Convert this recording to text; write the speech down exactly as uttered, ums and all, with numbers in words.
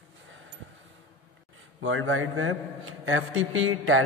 World Wide Web. F T P.